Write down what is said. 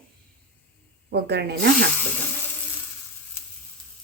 ಒಗ್ಗರಣೆನ ಹಾಕ್ಬಿಡೋಣ.